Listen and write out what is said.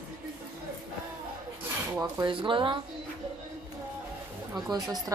Ovako izgleda. Ovako sa strane.